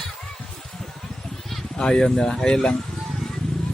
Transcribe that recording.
Ayaw na, kaya lang.